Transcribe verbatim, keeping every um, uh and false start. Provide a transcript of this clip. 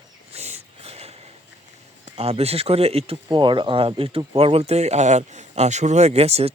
বিশেষ করে একটু পর, একটু পর বলতে আর শুরু হয়ে গেছে।